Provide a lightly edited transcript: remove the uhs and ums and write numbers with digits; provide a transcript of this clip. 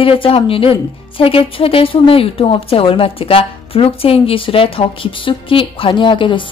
레저 합류는 세계 최대 소매 유통업체 월마트가 블록체인 기술에 더 깊숙이 관여하게 됐습니다.